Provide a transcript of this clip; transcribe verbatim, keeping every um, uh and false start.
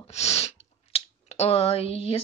Если